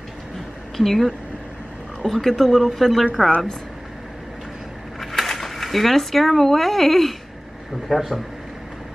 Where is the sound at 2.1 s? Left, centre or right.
Centre.